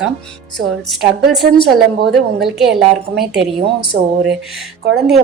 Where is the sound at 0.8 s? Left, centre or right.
Centre.